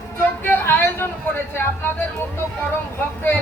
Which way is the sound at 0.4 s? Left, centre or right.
Left.